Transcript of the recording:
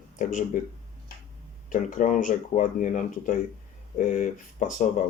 Tak żeby ten krążek ładnie nam tutaj wpasował.